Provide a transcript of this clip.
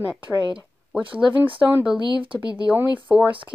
Trade, which Livingstone believed to be the only force.